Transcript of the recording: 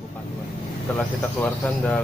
Setelah kita keluarkan.